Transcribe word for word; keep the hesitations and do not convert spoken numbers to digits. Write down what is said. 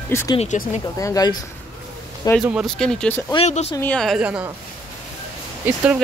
इसके नीचे से निकलते हैं गाइस। गाइस उमर उसके नीचे से, ओए उधर से नहीं आया जाना, इस तरफ।